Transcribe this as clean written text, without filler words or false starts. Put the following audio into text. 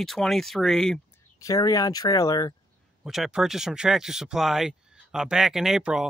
23 Karryon trailer, which I purchased from Tractor Supply back in April.